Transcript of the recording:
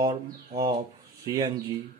Form of CNG.